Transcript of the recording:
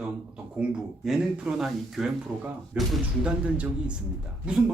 어떤 공부, 예능 프로나 이 교양 프로가 몇 번 중단된 적이 있습니다. 무슨